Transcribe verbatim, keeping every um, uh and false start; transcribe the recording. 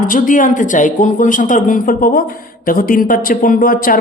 যদি আনতে চাই, কোন কোন সংখ্যার গুণফল পাবো? দেখো, তিন পাঁচে পনেরো আর চার।